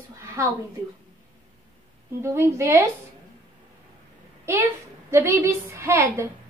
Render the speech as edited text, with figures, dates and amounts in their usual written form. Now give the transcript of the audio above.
How we do. In doing this, if the baby's head